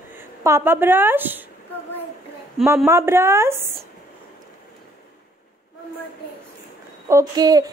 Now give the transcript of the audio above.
Papa brush, Mama brush. Okay.